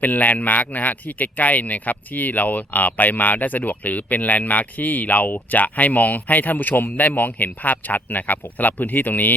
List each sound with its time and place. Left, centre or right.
0.0 s speech: left